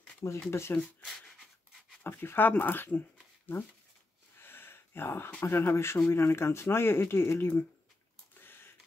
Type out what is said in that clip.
Muss ich ein bisschen auf die Farben achten. Ne? Ja, und dann habe ich schon wieder eine ganz neue Idee, ihr Lieben.